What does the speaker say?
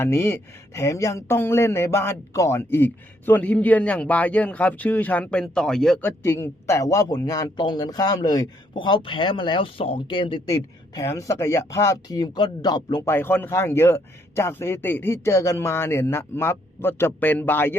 นี้ แถมยังต้องเล่นในบ้านก่อนอีก ส่วนทีมเยือนอย่างบาเยิร์นครับ ชื่อชั้นเป็นต่อเยอะก็จริง แต่ว่าผลงานตรงกันข้ามเลย พวกเขาแพ้มาแล้ว 2 เกมติดๆ แถมศักยภาพทีมก็drop ลงไปค่อนข้างเยอะ จากสถิติที่เจอกันมาเนี่ยนะมักว่าจะเป็นบาเยิร์น